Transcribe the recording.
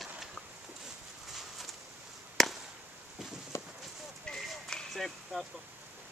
Same fastball.